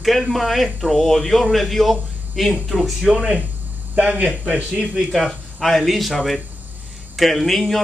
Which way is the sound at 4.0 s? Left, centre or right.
Right.